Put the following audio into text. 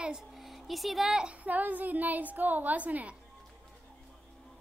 You see that? That was a nice goal, wasn't it?